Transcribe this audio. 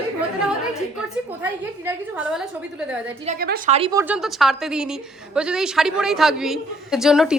হতে না হতেই ঠিক করছি কোথায় গিয়ে টিনার কিছু ভালো ভালো ছবি তুলে দেওয়া যায়। টিনাকে এবার শাড়ি পর্যন্ত ছাড়তে দিইনি, বলছে এই শাড়ি পরেই থাকবি। এর জন্য।